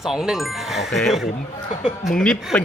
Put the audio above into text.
2-1 โอเคโอ้โหมึงนี่เป็น